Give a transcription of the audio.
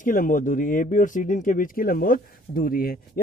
की लंबवत दूरी, AB और CD के बीच की लंबवत दूरी है।